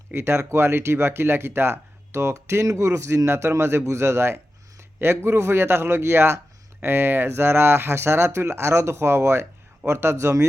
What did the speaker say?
ইটার quality বা কিলা কিতা। তো তিন গ্রুপ জিন্নাতর মাঝে বোঝা যায়। এক গ্রুপ হইয়া থাকলো গিয়া যারা হাসারাতুল আরদ খোয়া হয়, অর্থাৎ জমির।